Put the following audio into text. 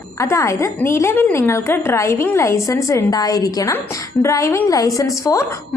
അതായത് നിലവിൽ നിങ്ങൾക്ക് ഡ്രൈവിംഗ് ലൈസൻസ് ഉണ്ടായിരിക്കണം. Driving licence for